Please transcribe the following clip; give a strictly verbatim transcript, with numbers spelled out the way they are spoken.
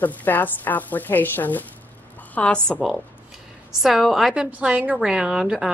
The best application possible. So I've been playing around.